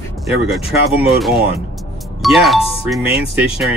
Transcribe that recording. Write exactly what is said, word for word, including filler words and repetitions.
There we go, travel mode on. Yes, remain stationary.